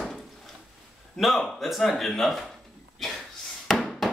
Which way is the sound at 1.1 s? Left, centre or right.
Centre.